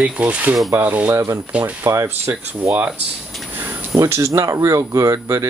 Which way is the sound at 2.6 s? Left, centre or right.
Right.